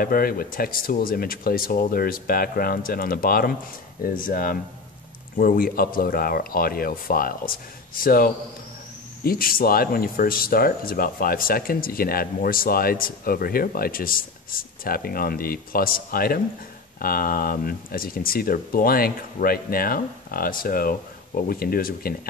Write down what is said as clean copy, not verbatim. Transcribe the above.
Library with text tools, image placeholders, backgrounds, and on the bottom is where we upload our audio files. So each slide when you first start is about 5 seconds. You can add more slides over here by just tapping on the plus item. As you can see, they're blank right now. So what we can do is we can